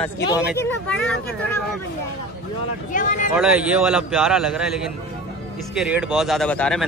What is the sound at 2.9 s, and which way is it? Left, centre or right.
Speech, left.